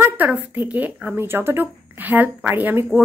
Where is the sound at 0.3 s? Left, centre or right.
Right.